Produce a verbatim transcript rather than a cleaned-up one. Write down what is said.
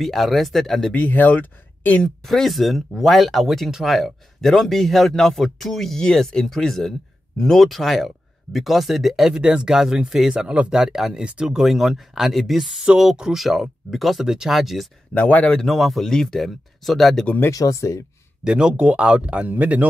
Be arrested and they be held in prison while awaiting trial. They don be held now for two years in prison, no trial, because say the evidence gathering phase and all of that, and it's still going on, and e be so crucial because of the charges. Na why that wey dem no want for leave dem, so that dem go make sure say dem no go out and make dem no.